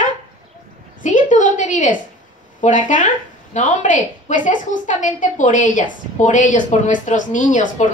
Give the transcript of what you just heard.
¿Sí? ¿Tú dónde vives? ¿Por acá? No, hombre, pues es justamente por ellas, por ellos, por nuestros niños, por